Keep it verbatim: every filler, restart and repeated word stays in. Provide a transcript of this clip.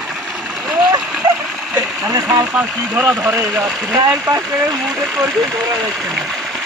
তাহলে সাল পাল কি ধরা ধরে যাচ্ছে। চার পাঁচ টাকার মুঠে করছে, ধরা যাচ্ছে না।